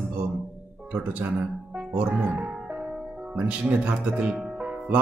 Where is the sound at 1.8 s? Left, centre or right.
Right.